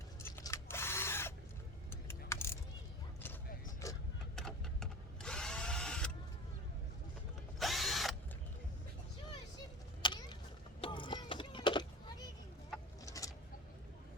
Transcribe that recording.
10월 19일? 10월 18일인데.